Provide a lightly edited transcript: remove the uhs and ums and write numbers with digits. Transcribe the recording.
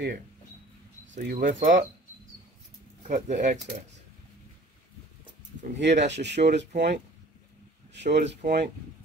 Here. So you lift up, cut the excess. From here, that's your shortest point, shortest point.